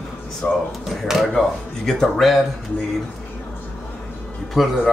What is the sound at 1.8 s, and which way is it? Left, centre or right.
Speech, centre.